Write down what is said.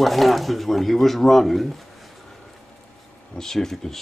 What happens when he was running. Let's see if you can